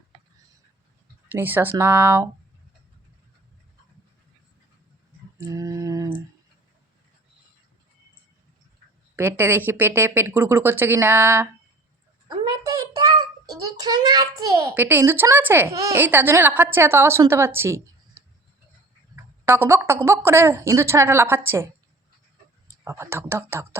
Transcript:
নিঃশ্বাস নাও। পেটে দেখি, পেটে পেট গুড়গুড় করছে কি না? আমার তো এটা ইঁদুর আছে। পেটে ইঁদুর ছানা আছে? এই তার জন্য লাফাচ্ছে, এত আওয়াজ শুনতে পাচ্ছি। টকবক টকবক করে ইঁদুর ছানাটা লাফাচ্ছে। বাবা, ধক ধক ধক ধক।